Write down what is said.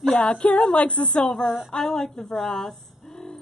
Yeah, Karen likes the silver. I like the brass.